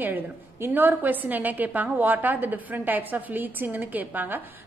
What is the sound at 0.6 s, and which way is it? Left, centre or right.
A woman's voice, right.